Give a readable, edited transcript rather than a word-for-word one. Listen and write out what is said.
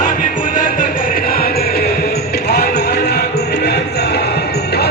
आम्ही बुलंद करणार हा नारा गुडव्यांचा.